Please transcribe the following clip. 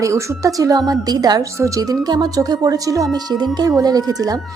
এই ওষুধটা ছিল আমার দিদার, সো যেদিনকে আমার চোখে পড়েছিল আমি সেদিনকেই বলে রেখেছিলাম।